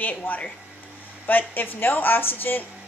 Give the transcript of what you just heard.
Water. But if no oxygen